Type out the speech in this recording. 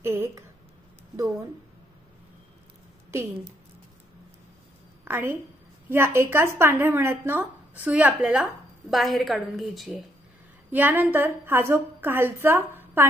1 2 3 आणि या एकाच पांढऱ्या मण्यातनं सुई आपल्याला बाहेर काढून घ्यायची आहे. यानंतर हा जो खालचा